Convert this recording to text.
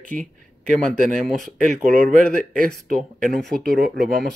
Aquí que mantenemos el color verde. Esto en un futuro lo vamos